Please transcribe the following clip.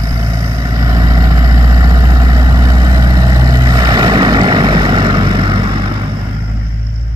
(no speech)